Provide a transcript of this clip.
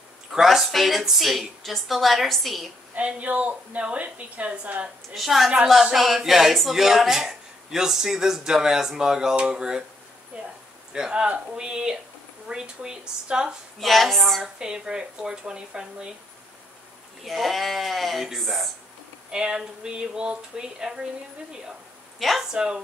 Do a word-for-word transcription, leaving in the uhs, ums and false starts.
Crossfaded C. Just the letter C. And you'll know it because uh, it's Sean's got Sean's Yeah, lovely face will be you'll, on it. You'll see this dumbass mug all over it. Yeah. Yeah. Uh, we retweet stuff by Yes. our favorite four twenty friendly people. Yes. We do that. And we will tweet every new video. Yeah. So.